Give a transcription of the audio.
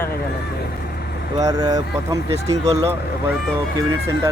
এবার প্রথম টেস্টিং করলো, এবার তো ক্যাবিনেট সেন্টার।